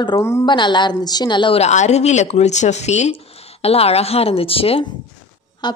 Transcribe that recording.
ரொம்ப நல்லா இருந்துச்சு. நல்லா ஒரு அருவியில் குளித்த ஃபீல், நல்லா அழகாக இருந்துச்சு.